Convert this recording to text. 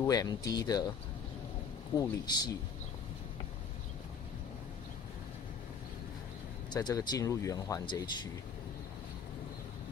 UMD 的物理系，在这个进入圆环这一区。